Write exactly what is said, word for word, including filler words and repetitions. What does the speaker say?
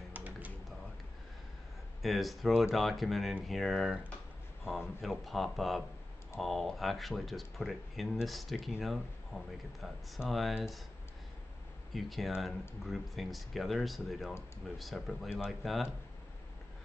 Name of the Google Doc is throw a document in here. Um, it'll pop up. I'll actually just put it in this sticky note. I'll make it that size. You can group things together so they don't move separately like that.